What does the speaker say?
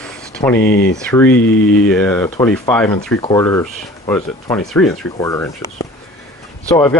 23, 25 and 3/4, what is it, 23 and 3/4 inches. So I've got